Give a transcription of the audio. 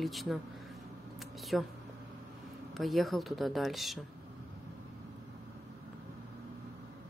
Отлично. Все. Поехал туда дальше.